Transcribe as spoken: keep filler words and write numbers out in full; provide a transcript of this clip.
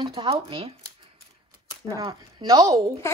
To help me? No. Not. No.